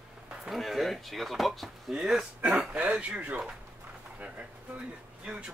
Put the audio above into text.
Okay. So you got some books? Yes, as usual. All right. Huge.